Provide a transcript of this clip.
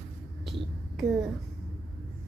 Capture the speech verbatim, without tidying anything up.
Tiga.